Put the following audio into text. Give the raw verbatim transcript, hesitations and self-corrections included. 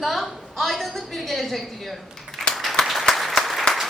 Aydınlık bir gelecek diliyorum.